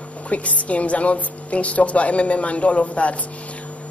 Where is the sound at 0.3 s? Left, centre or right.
Left.